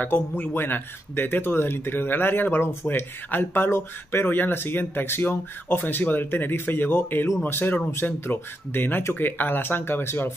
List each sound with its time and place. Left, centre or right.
0.0 s a man's voice: left